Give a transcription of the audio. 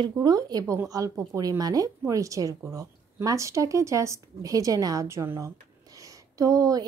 গুঁড়ো এবং অল্প পরিমাণে মরিচের গুঁড়ো, মাছটাকে জাস্ট ভেজে নেওয়ার জন্য। তো।